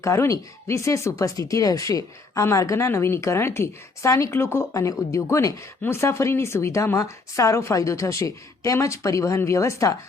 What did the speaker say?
કારોની વિશેષ ઉપસ્થિતિ રહેશે. આ માર્ગના નવીનીકરણથી સ્થાનિક લોકો અને ઉદ્યોગોને મુસાફરીની સુવિધામાં સારો ફાયદો થશે, તેમજ પરિવહન વ્યવસ્થા.